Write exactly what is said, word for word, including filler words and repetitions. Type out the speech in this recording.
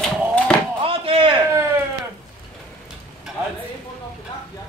Warte!